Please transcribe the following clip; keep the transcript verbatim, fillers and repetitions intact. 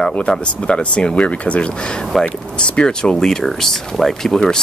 Without this, without it seeming weird, because there's like spiritual leaders, like people who are